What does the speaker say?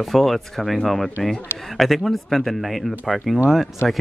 Full, it's coming home with me. I think I'm going to spend the night in the parking lot so I can